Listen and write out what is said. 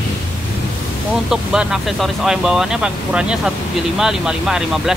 Untuk ban aksesoris OM bawaannya pakai ukurannya 175 55 R15.